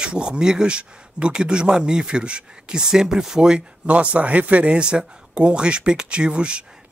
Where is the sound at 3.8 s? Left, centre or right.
Right.